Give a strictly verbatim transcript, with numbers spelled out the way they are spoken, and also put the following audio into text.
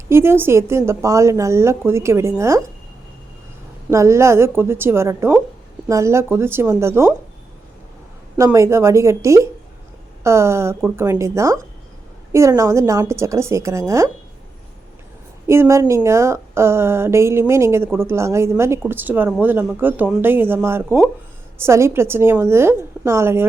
இதுவும் சேர்த்து இந்த பாலை நல்லா கொதிக்க விடுங்க. நல்லா அது கொதித்து வரட்டும். நல்லா கொதித்து வந்ததும் நம்ம இதை வடிகட்டி கொடுக்க வேண்டியது தான். இதில் நான் வந்து நாட்டு சக்கரை சேர்க்குறேங்க. இது மாதிரி நீங்கள் டெய்லியுமே நீங்கள் இது கொடுக்கலாங்க. இது மாதிரி குடிச்சிட்டு வரும்போது நமக்கு தொண்டையும் இதமாக இருக்கும், சளி பிரச்சனையும் வந்து நாளடைவில்.